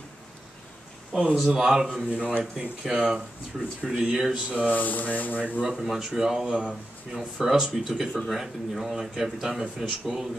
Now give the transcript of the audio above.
Well, there's a lot of them. I think through the years when I grew up in Montreal, for us, we took it for granted. Like every time I finished school,